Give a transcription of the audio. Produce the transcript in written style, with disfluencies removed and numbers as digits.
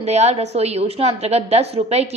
दयाल रसोई योजना अंतर्गत 10 रुपए की।